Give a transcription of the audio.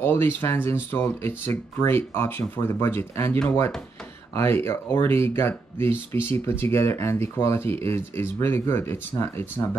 All these fans installed, it's a great option for the budget. And you know what? I already got this PC put together and the quality is really good. It's not bad.